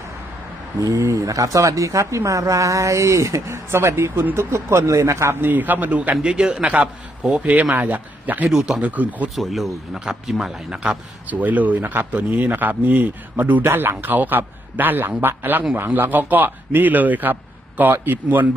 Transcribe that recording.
นี่นะครับ สวัสดีครับพี่มาลัย สวัสดีคุณทุก ๆ คนเลยนะครับ นี่เข้ามาดูกันเยอะๆนะครับโพเพมาอยากให้ดูตอนกลางคืนโคตรสวยเลยนะครับพี่มาลัยนะครับ สวยเลยนะครับ ตัวนี้นะครับ นี่มาดูด้านหลังเขาครับ ด้านหลังบะหลังหลังเขาก็นี่เลยครับก่ออิฐมวล